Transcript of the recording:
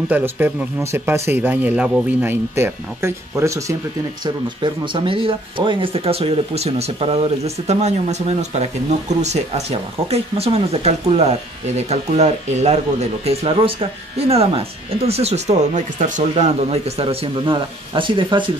De los pernos no se pase y dañe la bobina interna, ¿ok? Por eso siempre tiene que ser unos pernos a medida, o en este caso yo le puse unos separadores de este tamaño más o menos para que no cruce hacia abajo, ¿ok? Más o menos de calcular el largo de lo que es la rosca y nada más. Entonces eso es todo, no hay que estar soldando, no hay que estar haciendo nada, así de fácil.